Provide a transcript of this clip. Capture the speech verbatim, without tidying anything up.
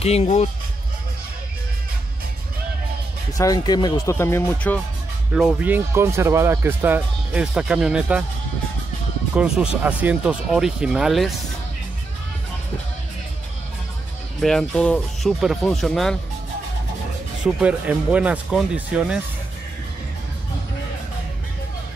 Kenwood. ¿Y saben qué me gustó también mucho? Lo bien conservada que está esta camioneta con sus asientos originales. Vean, todo súper funcional, súper en buenas condiciones.